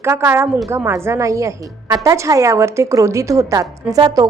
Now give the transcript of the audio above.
का काळा मुलगा माझा नाही आहे. माता छायावर ते क्रोधित होतात. त्यांचा तो.